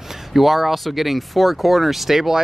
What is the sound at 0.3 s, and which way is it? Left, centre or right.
Speech, centre.